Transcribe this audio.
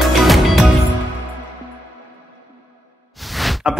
Un